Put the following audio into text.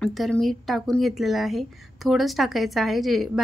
तर मीठ टाकून घेतलेलं आहे, थोडंच टाकायचं आहे जे.